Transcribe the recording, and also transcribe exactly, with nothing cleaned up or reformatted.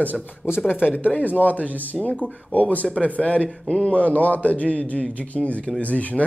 Você prefere três notas de cinco ou você prefere uma nota de, de, de quinze, que não existe, né?